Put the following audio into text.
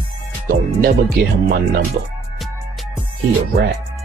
Don't never get him my number. He a rat.